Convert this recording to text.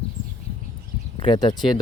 Cretaceae.